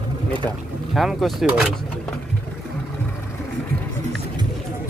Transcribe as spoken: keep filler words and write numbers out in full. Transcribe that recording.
Metan. Kam ko'sti yo'q o'zi.